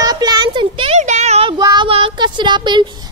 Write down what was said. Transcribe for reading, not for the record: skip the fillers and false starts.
Plants, and till there all guava, custard apple.